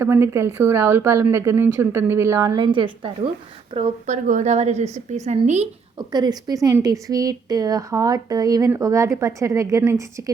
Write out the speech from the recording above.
కొంతమందికి తెలుసు, రావులపాలెం దగ్గర నుంచి ఉంటుంది. వీళ్ళు ఆన్లైన్ చేస్తారు. ప్రాపర్ గోదావరి రెసిపీస్ అన్నీ. ఒక్క రెసిపీస్ ఏంటి, sweet, hot, even Ugadi పచ్చడి దగ్గర నుంచి చికెన్.